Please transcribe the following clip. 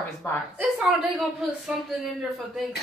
Box. It's all they gonna put something in there for things.